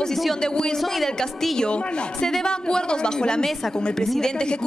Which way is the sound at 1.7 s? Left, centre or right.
Left.